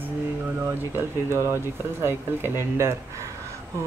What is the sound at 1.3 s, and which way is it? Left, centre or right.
Speech, right.